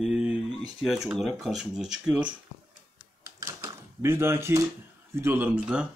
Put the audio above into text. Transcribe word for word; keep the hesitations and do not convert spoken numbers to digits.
ihtiyaç olarak karşımıza çıkıyor. Bir dahaki videolarımızda.